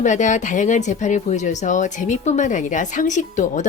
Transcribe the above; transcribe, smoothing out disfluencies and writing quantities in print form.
마다 다양한 재판을 보여줘서 재미뿐만 아니라 상식도 얻어.